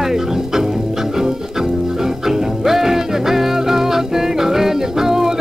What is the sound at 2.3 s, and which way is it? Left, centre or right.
Music, centre.